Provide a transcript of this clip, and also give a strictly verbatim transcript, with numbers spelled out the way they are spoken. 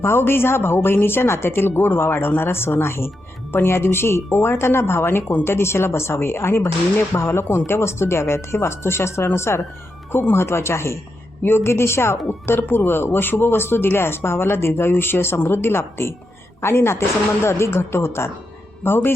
भाऊबीज हा भाऊ बहिणीच्या नात्यातील गोडवा वाढवणारा सण आहे. पण या दिवशी ओवाळताना भावाने कोणत्या दिशेला बसावे आणि बहिणीने भावाला कोणत्या वस्तू द्याव्यात हे वास्तुशास्त्रानुसार खूप महत्त्वाचे आहे. योग्य दिशा उत्तर पूर्व व शुभ वस्तू दिल्यास भावाला दीर्घायुष्य, समृद्धी लाभते आणि नातेसंबंध अधिक घट्ट होतात. भाऊबीज.